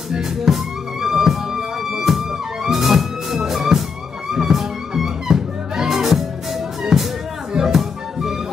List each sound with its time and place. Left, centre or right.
0.1 s music: centre